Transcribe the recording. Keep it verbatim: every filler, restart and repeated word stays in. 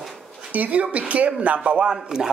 If you became number one in